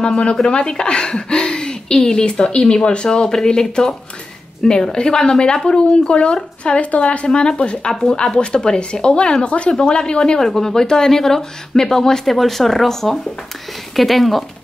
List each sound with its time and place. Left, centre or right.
0.0 s speech: left
7.9 s speech: centre
10.4 s speech: centre